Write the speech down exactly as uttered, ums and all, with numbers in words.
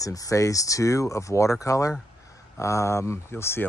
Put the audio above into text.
It's in phase two of watercolor. Um, you'll see a